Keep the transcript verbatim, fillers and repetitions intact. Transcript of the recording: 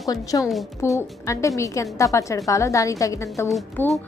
కొంచెం ఉప్పు, అంటే మీకు ఎంత పచ్చడి కావాలో దానికి తగినంత ఉప్పు.